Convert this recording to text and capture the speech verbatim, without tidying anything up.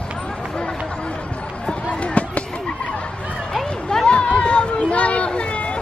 No.